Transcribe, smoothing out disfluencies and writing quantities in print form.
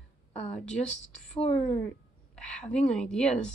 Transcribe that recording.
Just for having ideas.